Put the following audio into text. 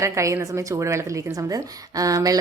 കഴിയുന്ന സമയത്ത് ചൂടുവെള്ളത്തിലിരിക്കുന്ന സമയത്ത് വെള്ളം.